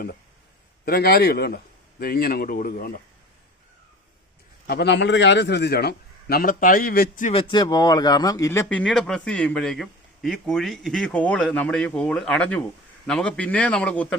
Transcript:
കണ്ടോ, ഇത്തരം കാര്യങ്ങൾ കണ്ടോ, ഇത് ഇങ്ങനെ അങ്ങോട്ട് കൊടുക്കുക കണ്ടോ. അപ്പം നമ്മളൊരു കാര്യം ശ്രദ്ധിച്ചോണം, നമ്മൾ തൈ വെച്ച് വെച്ചേ പോവാൾ. കാരണം ഇല്ല പിന്നീട് പ്രസ് ചെയ്യുമ്പോഴേക്കും ഈ കുഴി, ഈ ഹോള്, നമ്മുടെ ഈ ഹോള് അടഞ്ഞു പോകും. നമുക്ക് പിന്നെ നമ്മൾ കുത്ത.